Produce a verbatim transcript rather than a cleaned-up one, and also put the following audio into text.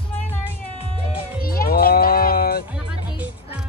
Smile, Ariel! One. Naka-tape.